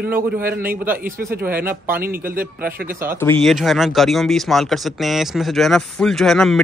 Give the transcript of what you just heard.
जिन लोगों को जो है ना नहीं पता, इसमें से जो है ना पानी निकलते प्रेशर के साथ। तो ये जो है ना गाड़ियों में भी इस्तेमाल कर सकते हैं। इसमें से जो है ना फुल जो है ना।